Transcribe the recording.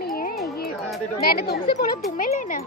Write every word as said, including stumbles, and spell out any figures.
नहीं है ये, मैंने तुमसे बोला तुम्हें लेना।